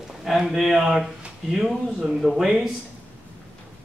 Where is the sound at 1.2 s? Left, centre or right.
Centre.